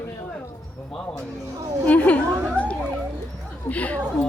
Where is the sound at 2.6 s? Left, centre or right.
Centre.